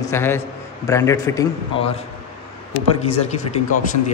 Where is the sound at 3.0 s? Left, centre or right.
Centre.